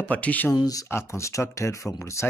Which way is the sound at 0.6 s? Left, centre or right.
Left.